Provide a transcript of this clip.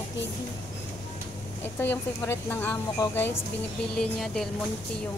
TV. Ito yung favorite ng amo ko, guys. Binibili niya Del Monte yung